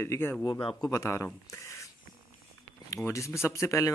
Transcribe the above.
ठीक है, वो मैं आपको बता रहा हूँ। और जिसमें सबसे पहले।